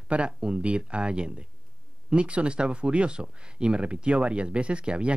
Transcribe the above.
Para hundir a Allende. Nixon estaba furioso y me repitió varias veces que había